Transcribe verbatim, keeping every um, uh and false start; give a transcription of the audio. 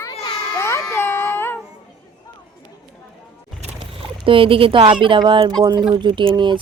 তো এদিকে তো আবির আবার বন্ধু জুটিয়ে নিয়েছে।